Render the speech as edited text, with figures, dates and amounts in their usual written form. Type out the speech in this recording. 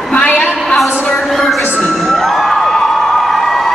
Maya Hausler Ferguson.